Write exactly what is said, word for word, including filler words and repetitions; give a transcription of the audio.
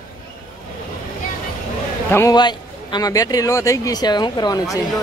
ધમુભાઈ, આમાં બેટરી લો થઈ ગઈ છે, હવે શું કરવાનું છે?